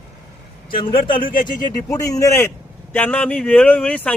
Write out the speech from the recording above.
चंदगड तालुक्याचे जे deputy engineer आहेत त्यांना आम्ही वेळोवेळी सांगितलं.